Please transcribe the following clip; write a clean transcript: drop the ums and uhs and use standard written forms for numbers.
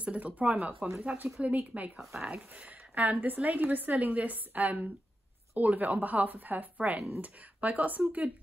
A little Primark one, but it's actually a Clinique makeup bag. And this lady was selling this, all of it on behalf of her friend. But I got some good